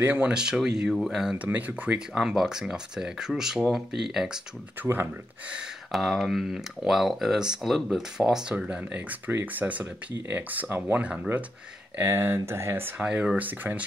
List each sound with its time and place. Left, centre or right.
0.0 s speech: right
0.3 s speech: centre
1.3 s speech: right
2.1 s speech: centre
5.9 s speech: centre; by 11.0 s right
12.0 s speech: right
12.9 s speech: centre